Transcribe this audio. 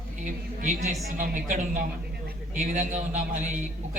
ఏం చేస్తున్నాం, ఎక్కడున్నాం, ఏ విధంగా ఉన్నాం అని ఒక.